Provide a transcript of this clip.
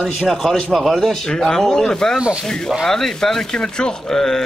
İşine karışma kardeş. Ama oğlum ben bak bu Ali benim kimi çok.